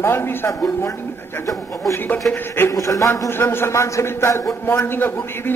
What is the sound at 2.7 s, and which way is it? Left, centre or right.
Speech, left.